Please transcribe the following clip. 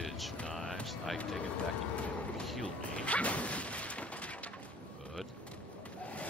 Nice. I take it back. You cannot kill me. Good.